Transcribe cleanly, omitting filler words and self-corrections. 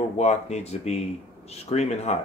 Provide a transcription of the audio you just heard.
Wok needs to be screaming hot.